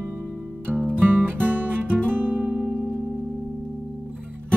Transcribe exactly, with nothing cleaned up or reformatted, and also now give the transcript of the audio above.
(no speech)